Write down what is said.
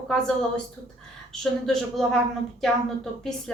Показувала ось тут, що не дуже було гарно підтягнуто після.